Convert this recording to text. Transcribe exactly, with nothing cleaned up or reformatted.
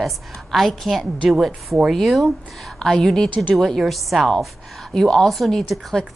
I can't do it for you. Uh, you need to do it yourself. You also need to click